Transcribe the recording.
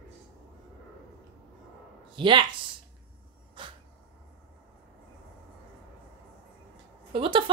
Yes! Wait, what the fuck?